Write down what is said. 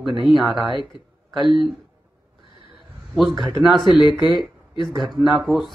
नहीं आ रहा है कि कल उस घटना से लेके इस घटना को।